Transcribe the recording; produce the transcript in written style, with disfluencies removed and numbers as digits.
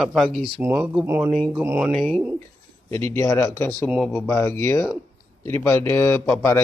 Pagi semua, good morning, good morning. Jadi diharapkan semua berbahagia. Jadi pada paparan